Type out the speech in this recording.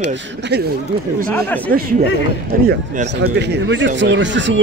ماشي هانيه. ماشي تصور.